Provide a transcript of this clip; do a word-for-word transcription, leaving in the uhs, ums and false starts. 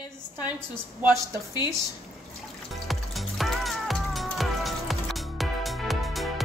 It's time to wash the fish.